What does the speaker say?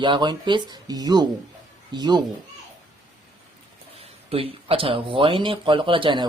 ইয়া গইন পেশ you, you. তো আচ্ছা, গয়নে কলকলা যায় না।